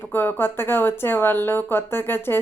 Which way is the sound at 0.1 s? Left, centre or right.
Left.